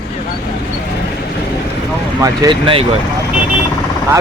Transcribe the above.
માં છે જ નહીં કોઈ.